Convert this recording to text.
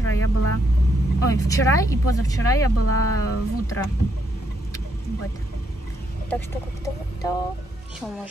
Я была... Ой, вчера и позавчера я была в утро. Вот. Так что как-то вот так. Все, можно.